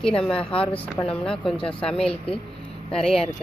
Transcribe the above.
நம்ம ஹார்வெஸ்ட் பண்ணோம்னா கொஞ்சம் சமையலுக்கு நிறையா இருக்குது.